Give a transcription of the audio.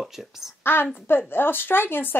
Hot chips. But Australians say